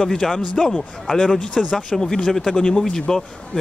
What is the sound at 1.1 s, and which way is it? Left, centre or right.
Speech, left.